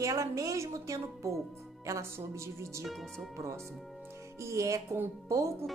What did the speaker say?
Ela, mesmo tendo pouco, ela soube dividir com o seu próximo. E é com o pouco.